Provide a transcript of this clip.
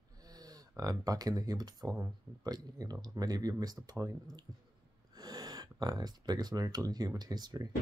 I'm back in the human form, but you know, many of you missed the point. It's the biggest miracle in human history.